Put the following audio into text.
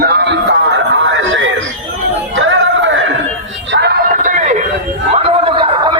নাম তার আরএসএস। জেনে রাখবেন, সারা পৃথিবী মানবাধিকার।